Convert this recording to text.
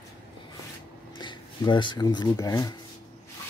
Agora, segundo lugar.